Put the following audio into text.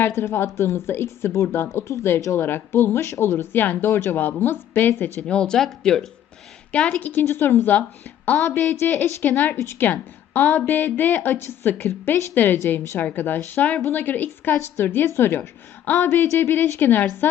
Tarafa attığımızda x'i buradan 30 derece olarak bulmuş oluruz. Yani doğru cevabımız B seçeneği olacak diyoruz. Geldik ikinci sorumuza. ABC eşkenar üçgen. ABD açısı 45 dereceymiş arkadaşlar. Buna göre x kaçtır diye soruyor. ABC bir eşkenarsa